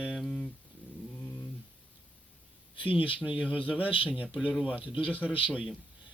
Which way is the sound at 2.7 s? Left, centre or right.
Right.